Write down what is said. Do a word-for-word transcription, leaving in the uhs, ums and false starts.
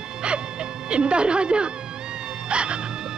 இந்த ராஜா.